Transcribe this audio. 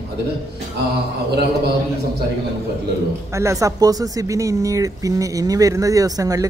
അതിന് ഒരാളുടെ ഭാഗത്ത് നിന്ന് സംസാരിക്കാൻ നമുക്ക് പറ്റില്ലല്ലോ. അല്ല, സപ്പോസ് സിബിന് ഇനി വരുന്ന ദിവസങ്ങളിൽ.